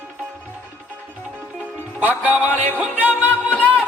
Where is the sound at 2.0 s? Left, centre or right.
Right.